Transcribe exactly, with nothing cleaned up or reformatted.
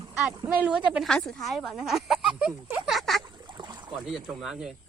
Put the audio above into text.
อาจไม่รู้ว่าจะเป็นครั้งสุดท้ายหรือเปล่านะคะ ก่อนที่จะจมน้ำใช่ไหม